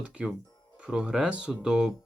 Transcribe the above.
Прогресу до.